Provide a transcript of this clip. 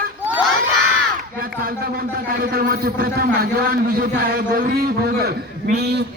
या चालता बोलता कार्यक्रमाचे प्रथम भाग्यवान विजेते आहे गौरी भोगल. मी.